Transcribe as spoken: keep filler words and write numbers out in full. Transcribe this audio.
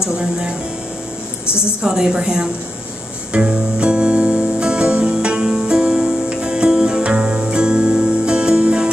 To learn there. So this is called Abraham.